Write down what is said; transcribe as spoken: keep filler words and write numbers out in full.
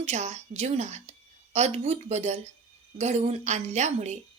तुमच्या जीवनात अद्भुत बदल घडवून आणल्यामुळे.